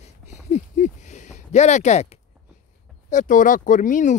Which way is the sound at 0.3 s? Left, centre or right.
Left.